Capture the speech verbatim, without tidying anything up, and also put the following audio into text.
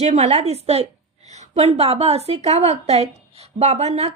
जे मला दिसतंय. पण बाबा असे का वागतायत? बाबांना.